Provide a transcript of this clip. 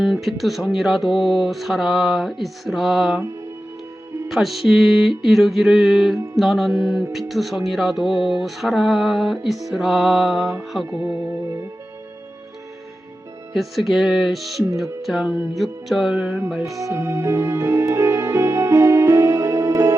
피투성이라도 살아 있으라. 다시 이르기를 너는 피투성이라도 살아 있으라 하고. 에스겔 16장 6절 말씀.